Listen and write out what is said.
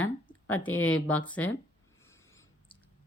பத்தி பாக்ஸு.